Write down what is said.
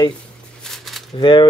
Very.